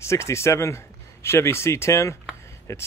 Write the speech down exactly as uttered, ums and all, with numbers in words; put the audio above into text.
sixty-seven Chevy C ten. It's